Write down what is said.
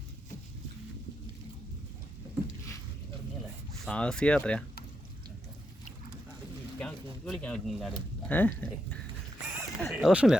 സാഹസിക യാത്രയാ. വിളിക്കാൻ പറ്റുന്നില്ല. അത് പ്രശ്നമില്ല.